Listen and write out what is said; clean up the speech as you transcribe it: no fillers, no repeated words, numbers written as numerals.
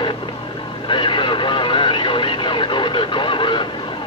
Hey, 759, you're gonna need something to go with that cornbread.